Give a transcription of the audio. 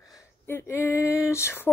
It is